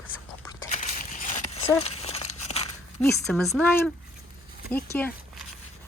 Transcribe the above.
Закопуйте. Все. Місце ми знаємо, яке.